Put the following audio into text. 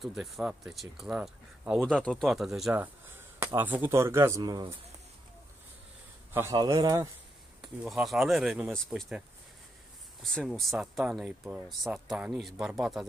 De fapte, ce clar. Au dat-o toată deja. A făcut orgasm hahalera. Eu hahalere numesc pe ăștia. Cu semnul satanei pe sataniști, bărbata.